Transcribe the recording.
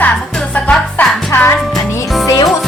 3ก็คือสกอต3ชั้น อันนี้ซิล